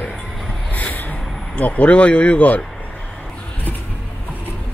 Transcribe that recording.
あ、これは余裕がある。